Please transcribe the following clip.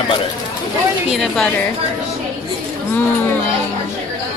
Butter. Peanut butter. Mmm.